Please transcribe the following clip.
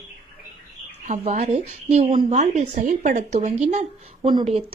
அவ்வாறு நீ உன் வாழ்வில் செயல்பட துவங்கினால் உன்னுடைய